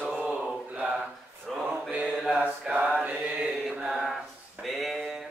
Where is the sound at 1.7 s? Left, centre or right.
Right.